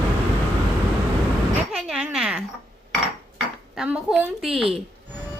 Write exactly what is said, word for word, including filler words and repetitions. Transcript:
เอ๊ะแค่ยังน่ะ ตำบักหุ่งตี